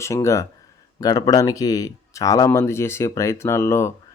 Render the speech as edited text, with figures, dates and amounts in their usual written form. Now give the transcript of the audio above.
గడపడానికి చాలామంది చేసే ప్రయత్నాల్లో.